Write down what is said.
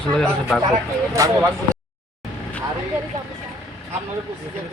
বাগবো।